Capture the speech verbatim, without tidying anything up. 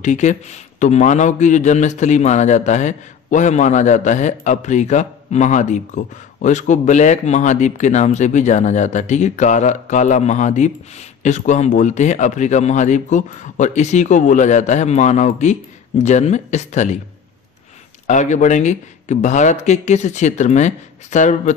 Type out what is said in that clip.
ठीक है, तो मानव की जो जन्मस्थली माना जाता है वह माना जाता है अफ्रीका महाद्वीप को, और इसको ब्लैक महाद्वीप के नाम से भी जाना जाता है। ठीक है, काला काला महाद्वीप इसको हम बोलते हैं अफ्रीका महाद्वीप को, और इसी को बोला जाता है मानव की जन्मस्थली। आगे बढ़ेंगे कि भारत के किस क्षेत्र में सर्वप्रथम।